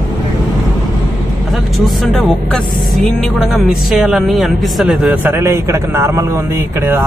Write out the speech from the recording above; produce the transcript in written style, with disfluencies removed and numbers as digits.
అసలు చూస్తుంటే ఒక్క సీన్ ని కూడా మిస్ చేయాలని అనిపిస్తలేదు. సరేలే ఇక్కడ నార్మల్ గా ఉంది, ఇక్కడ.